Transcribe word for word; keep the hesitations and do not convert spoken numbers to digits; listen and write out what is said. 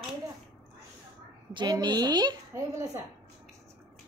Jenny. সেইফালে চা।